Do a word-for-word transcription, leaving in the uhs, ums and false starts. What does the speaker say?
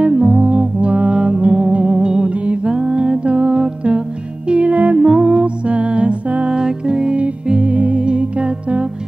Mon roi, mon divin docteur, il est mon saint sacrificateur.